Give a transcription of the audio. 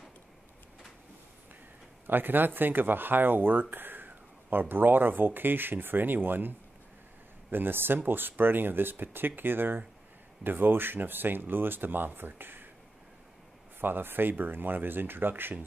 I cannot think of a higher work or broader vocation for anyone than the simple spreading of this particular devotion of St. Louis de Montfort. Father Faber, in one of his introductions